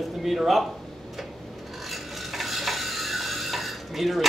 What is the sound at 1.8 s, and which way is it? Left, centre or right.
Stir, centre.